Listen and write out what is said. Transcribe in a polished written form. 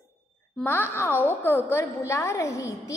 माँ आओ कहकर बुला रही थी।